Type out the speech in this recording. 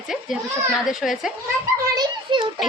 যেহেতু স্বপ্নাদেশ হয়েছে।